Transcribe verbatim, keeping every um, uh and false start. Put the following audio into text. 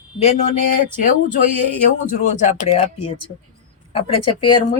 બહેનોને જેવું જોઈએ એવું જ રોજ આપણે આપીએ છીએ. આપણે જે પેર.